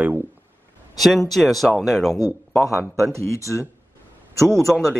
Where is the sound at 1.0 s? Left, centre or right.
Centre.